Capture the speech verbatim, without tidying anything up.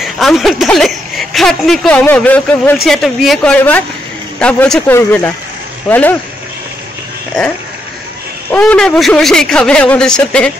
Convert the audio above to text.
আমার তাহলে খাটনি কম হবে। ওকে বলছি একটা বিয়ে কর এবার, তা বলছে করবে না। বলো, হ্যাঁ, ও না বসে বসেই খাবে আমাদের সাথে।